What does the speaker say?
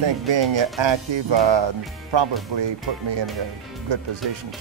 I think being active probably put me in a good position.